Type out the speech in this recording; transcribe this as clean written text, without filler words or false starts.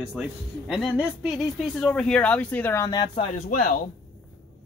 Obviously. And then these pieces over here, obviously they're on that side as well.